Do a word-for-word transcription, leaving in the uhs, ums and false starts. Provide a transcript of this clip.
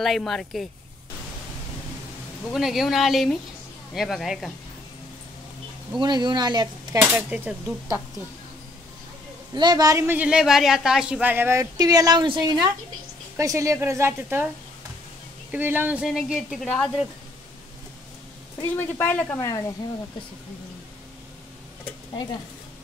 लाई मारके बुगुन घेऊन आले मी. हे बघा, हे का बुगुन घेऊन आले. आता काय करते, त्याच्यात दूध टाकते. लय भारी म्हणजे लय भारी. आता अशी भारी टी व्ही लावून सही ना, कसे लेकरं जाते तर टी व्ही लावून सही ना घेत तिकडे. अद्रक फ्रीजमध्ये पाहिलं का माझ्यावाल्या? हे बघा कसे फ्रीज आहे का.